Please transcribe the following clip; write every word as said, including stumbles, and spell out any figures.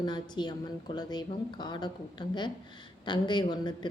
நாச்சி அம்மன் குலதெய்வம் காடை கூட்டங்க. தங்கை ஒன்று.